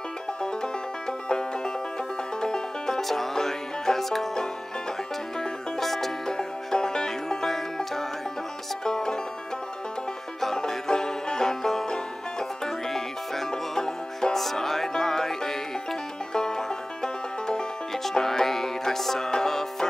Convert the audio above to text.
The time has come, my dearest dear, when you and I must part. How little you know of grief and woe inside my aching heart. Each night I suffer.